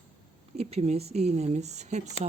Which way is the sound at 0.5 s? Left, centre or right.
Right.